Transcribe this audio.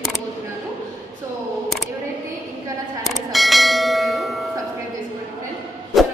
చెప్పబోతున్నాను. సో ఎవరైతే ఇంకా నా ఛానల్ సబ్స్క్రైబ్ చేసుకోలేదో సబ్స్క్రైబ్ చేసుకోండి ఫ్రెండ్స్.